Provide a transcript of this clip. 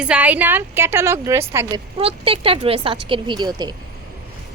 Designer catalogue dress থাকবে প্রত্যেকটা dress আজকের ভিডিওতে।